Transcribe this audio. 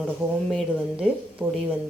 Homemade வந்து பொடி வந்து.